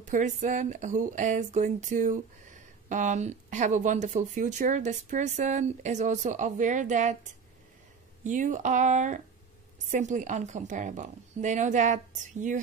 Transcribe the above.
Person who is going to have a wonderful future. This person is also aware that you are simply uncomparable. They know that you